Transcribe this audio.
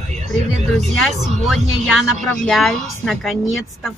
Привет, друзья! Сегодня я направляюсь наконец-то.